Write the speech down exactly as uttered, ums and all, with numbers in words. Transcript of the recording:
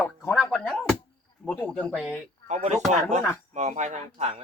ของน้ำก่อนยังบ่ตู้จึงไป เขาบ่ได้ชอบบ่ มื้อน่ะ บ่ไผทางข้าง.